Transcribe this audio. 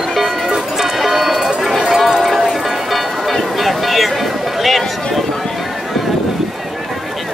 We are here cleansed.